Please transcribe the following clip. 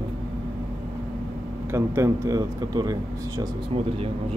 Контент этот, который сейчас вы смотрите, он уже